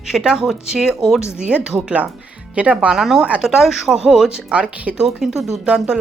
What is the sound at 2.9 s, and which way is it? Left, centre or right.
Speech, centre.